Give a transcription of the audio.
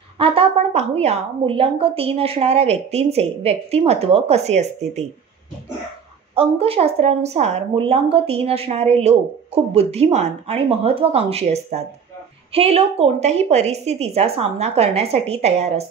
आता आपण पाहूया मूल्यांक 3 असणाऱ्या व्यक्तींचे व्यक्तिमत्व कसे असते ते. अंकशास्त्रानुसार मूल्यांक 3 असणारे लोक खूप बुद्धिमान आणि महत्त्वाकांक्षी असतात. हे लोक कोणत्याही परिस्थितीचा सामना करण्यासाठी तयार असतात.